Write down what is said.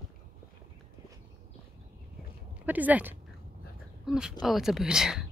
What is that? Oh, it's a bird.